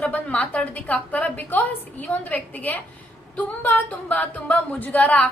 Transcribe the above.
ಬಂದು ಮಾತಾಡೋದಿಕ್ ಆಗ್ತಾರ. Because ಈ ಒಂದು ವ್ಯಕ್ತಿಗೆ ತುಂಬಾ ತುಂಬಾ ತುಂಬಾ ಮುಜುಗರ.